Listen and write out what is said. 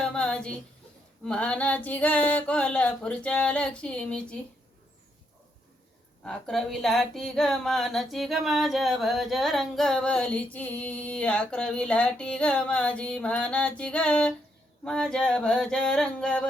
माझी मानाची ग कोल्हापूरच्या लक्ष्मीची. अकरावी लाटी ग मानाची ग माझ्या बजरंग बलीची. अकरावी लाटी ग माझी मानाची ग माझ्या बजरंग.